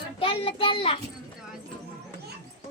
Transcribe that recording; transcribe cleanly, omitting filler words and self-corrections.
त्यांना.